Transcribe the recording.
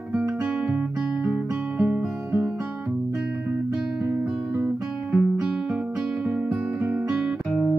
(no speech)